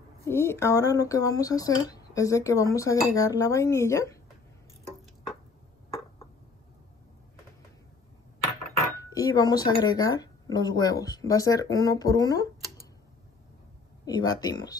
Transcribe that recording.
Y ahora lo que vamos a hacer es de que vamos a agregar la vainilla. Y vamos a agregar los huevos. Va a ser uno por uno y batimos.